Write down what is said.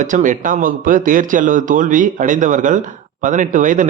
எட்டாம் வகுப்பு தேர்ச்சி அல்லது தோல்வி அடைந்தவர்கள், 18 வயது.